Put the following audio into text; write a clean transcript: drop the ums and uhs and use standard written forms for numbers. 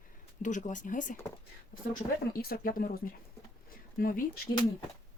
Дуже класні геси в 44 і в 45 розмірі. Нові шкіряні.